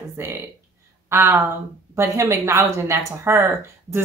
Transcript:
Is it? But him acknowledging that to her does